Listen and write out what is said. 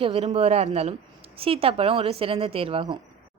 விரும்புவராக இருந்தாலும் சீத்தாப்பழம் ஒரு சிறந்த தேர்வாகும்.